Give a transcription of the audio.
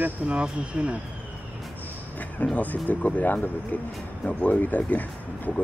Esto no va a funcionar. No, si estoy cooperando porque no puedo evitar que un poco.